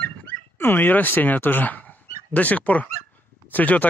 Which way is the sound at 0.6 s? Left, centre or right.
Left.